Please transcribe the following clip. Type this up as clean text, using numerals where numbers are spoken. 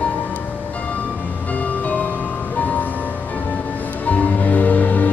(no speech)